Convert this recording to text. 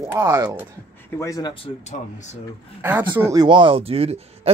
Wild. It weighs an absolute ton, so. Absolutely wild, dude.